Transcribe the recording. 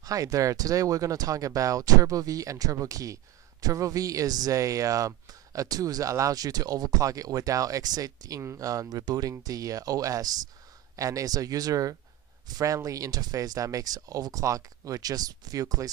Hi there, today we're going to talk about TurboV and TurboKey. TurboV is a tool that allows you to overclock it without exiting rebooting the OS, and it's a user-friendly interface that makes overclock with just few clicks.